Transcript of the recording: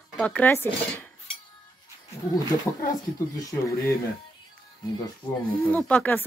Покрасить. Ой, до покраски тут еще время не дошло, мне кажется. Ну, пока.